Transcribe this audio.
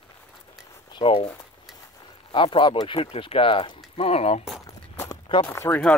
So I'll probably shoot this guy, I don't know, a couple 300.